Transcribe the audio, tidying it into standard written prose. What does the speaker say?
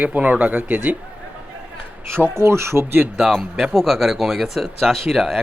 15 টাকা কেজি। সকল সবজির দাম ব্যাপক আকারে কমে গেছে। চাষিরা।